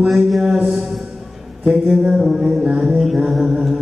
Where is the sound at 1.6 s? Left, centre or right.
Centre.